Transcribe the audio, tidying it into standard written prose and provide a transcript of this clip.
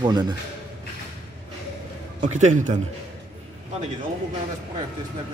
Hevonen. Onko tehnyt tän? Ainakin se on ollut mukana tässä projektissa.